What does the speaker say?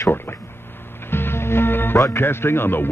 Shortly. Broadcasting on the